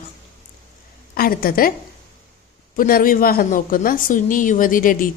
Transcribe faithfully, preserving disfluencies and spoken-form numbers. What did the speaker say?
അടുത്തത് പുനർവിവാഹം നോക്കുന്ന സുന്നി യുവതിയുടെ.